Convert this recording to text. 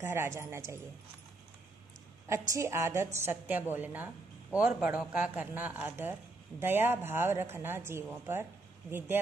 घर आ जाना चाहिए। अच्छी आदत सत्य बोलना और बड़ों का करना आदर, दया भाव रखना जीवों पर, विद्या।